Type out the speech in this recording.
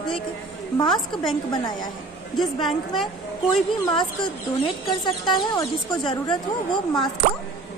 एक mask bank बनाया है, जिस बैंक में कोई भी मास्क डोनेट कर सकता है और जिसको ज़रूरत हो वो मास्क को।